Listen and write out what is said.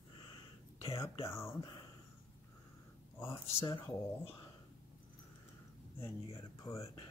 Tab down, offset hole, then you got to put